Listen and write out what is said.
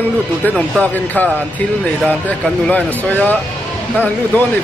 Lut tur te nawm takin kha an thil nei dan te kan nula in a sawi a, khan an lut dawn a ni.